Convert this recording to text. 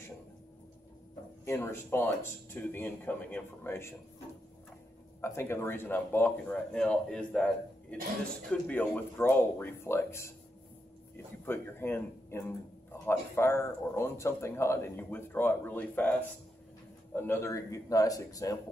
In response to the incoming information. I think the reason I'm balking right now is that this could be a withdrawal reflex. If you put your hand in a hot fire or on something hot and you withdraw it really fast, another nice example.